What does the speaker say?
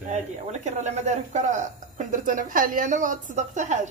عادية، ولكن راه لما دار هكا راه كون درت أنا بحالي أنا ما تصدق حتى حاجة.